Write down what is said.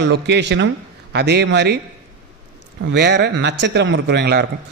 லொக்கேஷனும் அதே மாதிரி வேறு நட்சத்திரம் இருக்கிறவங்களா இருக்கும்.